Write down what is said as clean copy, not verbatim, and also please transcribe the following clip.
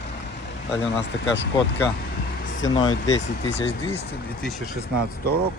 Далі у нас така шкодка з ціною 10 200 2016 року.